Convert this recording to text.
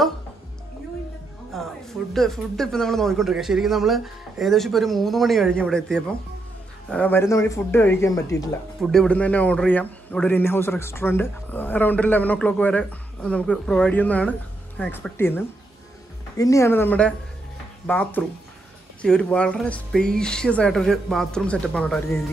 Food ഇപ്പം നമ്മൾ നോക്കിക്കൊണ്ടിരിക്കുക. ശരിക്കും നമ്മൾ ഏകദേശം ഇപ്പോൾ ഒരു 3 മണി കഴിഞ്ഞ് ഇവിടെ എത്തിയപ്പം വരുന്ന വഴി ഫുഡ് കഴിക്കാൻ പറ്റിയിട്ടില്ല. ഫുഡ് ഇവിടുന്ന് തന്നെ ഓർഡർ ചെയ്യാം. ഇവിടെ ഒരു in house restaurant around ഒരു 11 o'clock വരെ നമുക്ക് പ്രൊവൈഡ് ചെയ്യുന്നതാണ് ഞാൻ എക്സ്പെക്ട് ചെയ്യുന്നത്. ഇനിയാണ് നമ്മുടെ ബാത്റൂം. ഒരു വളരെ സ്പേഷ്യസ് ആയിട്ടൊരു ബാത്റൂം സെറ്റപ്പാണ് കേട്ടോ അവർ.